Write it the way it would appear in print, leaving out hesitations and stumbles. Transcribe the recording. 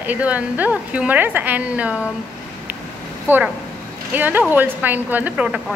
இது வந்து humerus and forearm. இது வந்து ஹோல் ஸ்பைனுக்கு வந்து ப்ரோட்டோகால்.